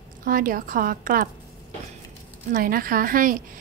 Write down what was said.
อ๋อเดี๋ยวขอกลับ หน่อยนะคะให้